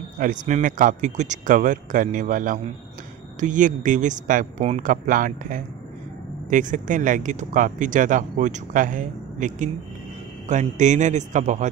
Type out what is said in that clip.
और इसमें मैं काफ़ी कुछ कवर करने वाला हूँ। तो ये एक डेविस पैपोन का प्लांट है, देख सकते हैं लैगी तो काफ़ी ज़्यादा हो चुका है, लेकिन कंटेनर इसका बहुत।